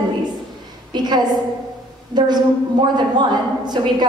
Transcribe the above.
Because there's more than one, so we've got.